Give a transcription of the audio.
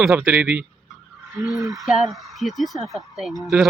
सप्ताह ती? मी चार, हे तिसरा सप्ताह आहे ना. तिसरा.